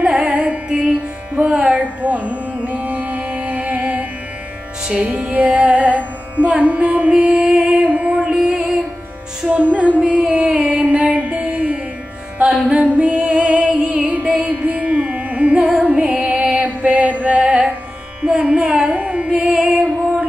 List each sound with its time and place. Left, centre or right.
0.2 s music: right
4.8 s music: centre
5.3 s carnatic music: right
6.6 s music: right
8.3 s music: centre
14.0 s music: right
15.6 s music: centre
16.3 s music: right; by 19.8 s centre